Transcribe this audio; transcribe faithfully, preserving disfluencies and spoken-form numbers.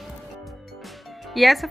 E essa